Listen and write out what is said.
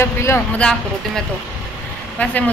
P low, मजाक करूँ थी मैं तो वैसे।